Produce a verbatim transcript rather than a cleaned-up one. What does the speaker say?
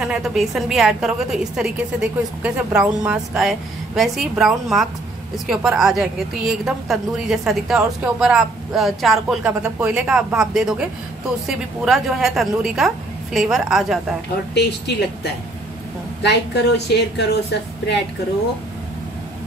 है तो बेसन भी ऐड करोगे तो इस तरीके से देखो इसको कैसे ब्राउन मास्क आए, वैसे ही ब्राउन मार्क्स इसके ऊपर आ जाएंगे। तो ये एकदम तंदूरी जैसा दिखता है। और उसके ऊपर आप चारकोल का मतलब कोयले का आप भाप दे दोगे तो उससे भी पूरा जो है तंदूरी का फ्लेवर आ जाता है और टेस्टी लगता है। लाइक करो, शेयर करो, सब्सक्राइब करो।